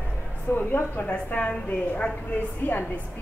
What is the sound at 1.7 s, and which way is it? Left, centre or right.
A woman's voice, left.